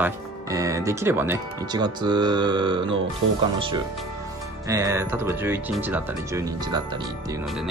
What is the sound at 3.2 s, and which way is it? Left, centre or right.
Speech, right.